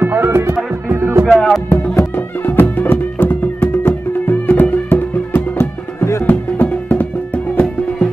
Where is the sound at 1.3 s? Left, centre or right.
Centre.